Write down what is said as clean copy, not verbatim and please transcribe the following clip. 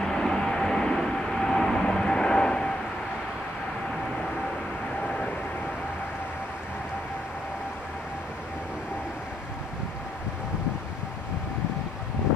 (no speech)